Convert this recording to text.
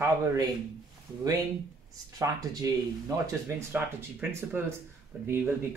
Covering win strategy, not just win strategy principles, but we will be